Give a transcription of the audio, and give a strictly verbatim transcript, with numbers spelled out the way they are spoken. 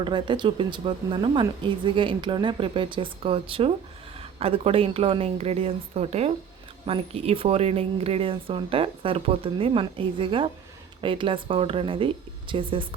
అయితే చూపించబోతున్నాను. మనం ఈజీగా ఇంట్లోనే ప్రిపేర్ చేసుకోవచ్చు. అది కూడా ఇంట్లో ఉన్న ఇంగ్రీడియంట్స్ తోటే. మనకి ఈ ఫోర్ ఇంగ్రీడియంట్స్ ఉంటే సరిపోతుంది. మనం ఈజీగా weight loss powder అనేది చేసేసుకో.